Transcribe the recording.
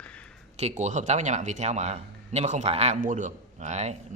Thì của hợp tác với nhà mạng Viettel mà, nhưng mà không phải ai cũng mua được. Đấy.